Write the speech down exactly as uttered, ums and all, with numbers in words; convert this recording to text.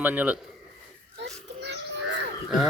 മഞ്ഞൾ. ആ.